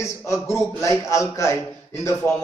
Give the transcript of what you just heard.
A group like alkyl in the form.